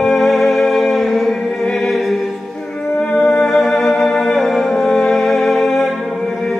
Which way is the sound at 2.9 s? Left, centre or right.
Centre.